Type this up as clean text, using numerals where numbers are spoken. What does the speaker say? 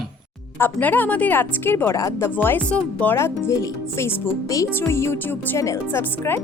আপনারা আমাদের আজকের Barak, the voice of Barak Valley Facebook page O YouTube channel subscribe.